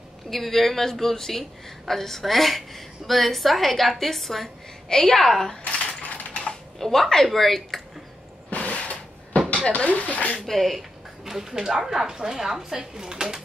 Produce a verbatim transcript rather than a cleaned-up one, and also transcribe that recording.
Give it very much bougie. I just playing. But so I had got this one. And y'all, why break? Okay, let me put this back because I'm not playing. I'm taking it back.